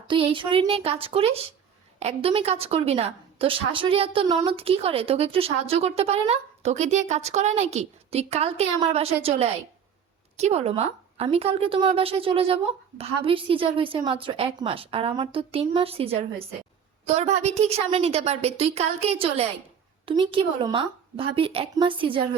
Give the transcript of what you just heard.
তুই এই শরীর নিয়ে কাজ করিস? একদমই কাজ করবি না। তোর শাশুড়ি আর তোর ননদ কি করে? তোকে একটু সাহায্য করতে পারে না? তোকে দিয়ে কাজ করায় নাকি? তুই কালকে আমার বাসায় চলে আয়। কি বলো মা, আমি কালকে তোমার বাসায় চলে যাব? ভাবির সিজার হয়েছে মাত্র 1 মাস, আর আমার তো 3 মাস সিজার হয়েছে। তোর ভাবি ঠিক সামলে নিতে পারবে, তুই কালকেই চলে আয়। তুমি কি বলো মা, ভাবির 1 মাস সিজার।